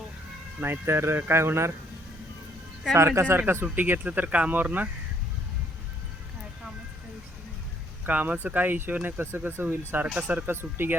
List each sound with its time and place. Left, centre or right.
0.6 s speech: right
3.1 s speech: right
8.0 s speech: right